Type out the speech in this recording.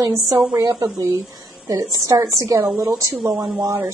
So rapidly that it starts to get a little too low on water.